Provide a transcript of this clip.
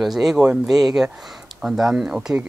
Das Ego im Wege. Und dann, okay,